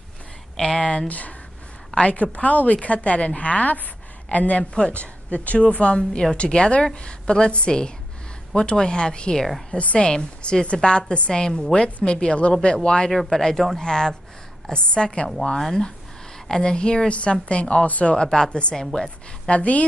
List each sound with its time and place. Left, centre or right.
0.6 s speech: centre
1.0 s a woman's voice: left
4.7 s a woman's voice: left
5.3 s a woman's voice: left
15.6 s a woman's voice: centre
17.1 s a woman's voice: left
18.1 s a woman's voice: centre